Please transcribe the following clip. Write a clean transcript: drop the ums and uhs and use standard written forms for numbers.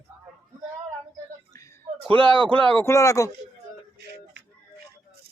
খুলে রাখো, খুলে রাখো, খুলে রাখো।